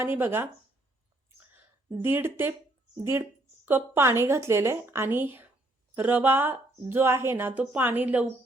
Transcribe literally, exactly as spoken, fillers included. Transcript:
आणि बघा, दीड ते दीड कप पाणी घातलेलं आहे आणि रवा जो आहे ना तो पाणी लव.